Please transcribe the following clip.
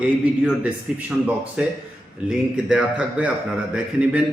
এই ভিডিওর ডেসক্রিপশন বক্সে লিংক দেওয়া থাকবে, আপনারা দেখে নেবেন।